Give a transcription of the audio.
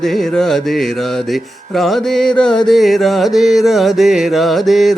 Radhe Radhe Radhe Radhe Radhe Radhe Radhe.